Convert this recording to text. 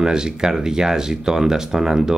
Η καρδιά ζητώντας τον Αντώνη.